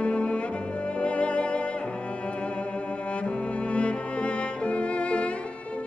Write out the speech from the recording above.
(no speech)